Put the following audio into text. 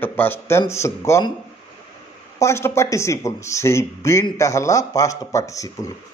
Past tense, gone past participle. ସେଇ ବିନ୍ଟା ହେଲା past ପାର୍ଟିସିପଲ୍।